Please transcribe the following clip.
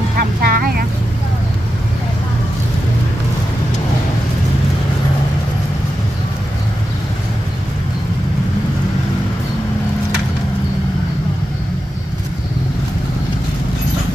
ทำชาให้นะ